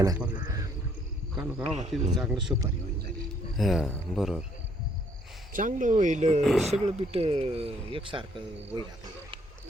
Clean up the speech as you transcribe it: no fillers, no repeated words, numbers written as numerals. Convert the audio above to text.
का गावाला तिथं चांगलं सुपारी होईल झाली. हां, बरोबर. चांगलं होईल सगळं बीट एकसारखं होईल आता.